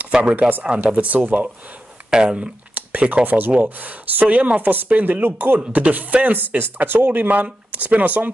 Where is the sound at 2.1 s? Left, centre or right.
Centre.